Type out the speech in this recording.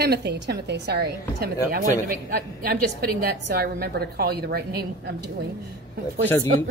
Timothy, sorry. Timothy. Yep, I wanted to make, I'm just putting that so I remember to call you the right name when I'm doing So do you